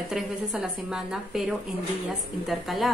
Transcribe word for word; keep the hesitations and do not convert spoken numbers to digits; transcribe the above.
Tres veces a la semana, pero en días intercalados.